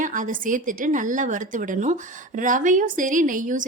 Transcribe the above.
அதை சேர்த்துட்டு நல்லா வறுத்து விடணும். ரவையும் சரி நெய்யும்.